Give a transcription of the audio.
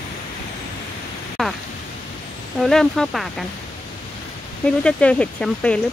เราเริ่มเข้าป่ากัน ไม่รู้จะเจอเห็ดแชมเปญหรือ